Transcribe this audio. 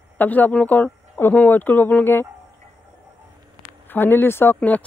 তাৰপিছত আপোনালোকৰ অলপ সময় ৱেইট কৰিব আপোনালোকে। ফাইনেলি চাওক, নেক্সট।